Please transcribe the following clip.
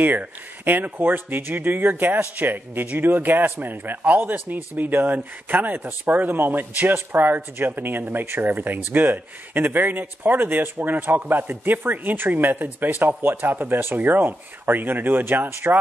Here. And of course, did you do your gas check? Did you do a gas management? All this needs to be done kind of at the spur of the moment just prior to jumping in to make sure everything's good. In the very next part of this, we're going to talk about the different entry methods based off what type of vessel you're on. Are you going to do a giant stride?